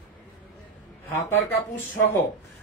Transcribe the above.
হাতার কাপড় সহ।